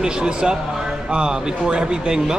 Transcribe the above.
Finish this up before everything melts.